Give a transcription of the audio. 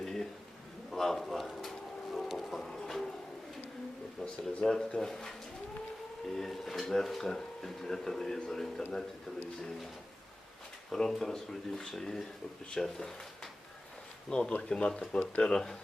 І лампа на балкон виходить. Тут у нас розетка і розетка для телевізора, інтернет і телевізійного. Коробка розподільча і выключатель. Ну, двохкімнатна квартира.